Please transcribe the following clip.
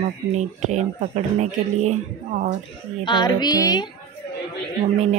अपनी ट्रेन पकड़ने के लिए। और ये आरवी मम्मी ने।